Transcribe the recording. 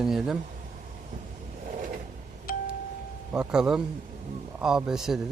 Deneyelim. Bakalım, ABS dedi.